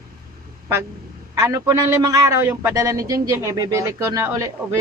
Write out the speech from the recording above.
Pag ano po ng 5 araw, yung padala ni Jingjing, ibibili ko na ulit.